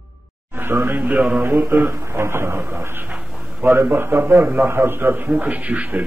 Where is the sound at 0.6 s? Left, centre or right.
Right.